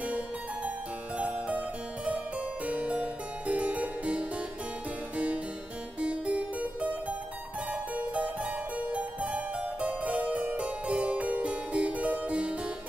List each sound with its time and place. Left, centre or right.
1.1 s harpsichord: right
5.9 s music: right
7.7 s harpsichord: right